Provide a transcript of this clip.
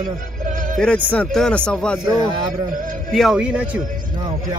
Feira de Santana, Salvador. Seabra. Piauí, né, tio? Não, Piauí.